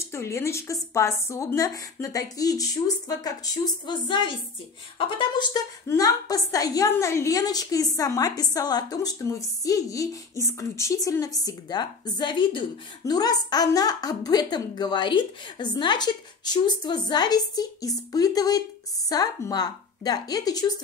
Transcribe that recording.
Что Леночка способна на такие чувства, как чувство зависти? А потому что нам постоянно Леночка и сама писала о том, что мы все ей исключительно всегда завидуем. Но раз она об этом говорит, значит, чувство зависти испытывает сама. Да, это чувство